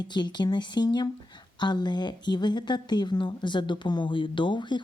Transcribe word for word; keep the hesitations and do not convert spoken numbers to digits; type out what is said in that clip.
Тільки насінням, але і вегетативно за допомогою довгих.